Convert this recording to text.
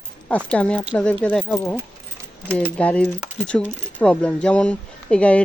আজকে আমি আপনাদেরকে দেখাবো যে গাড়ির কিছু প্রবলেম, যেমন এই গাড়ির।